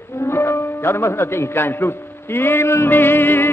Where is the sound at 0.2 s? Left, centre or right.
Left.